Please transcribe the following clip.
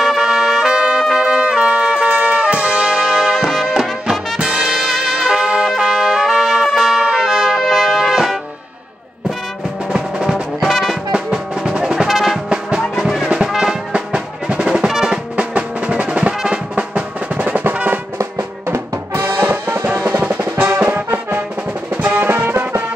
(no speech)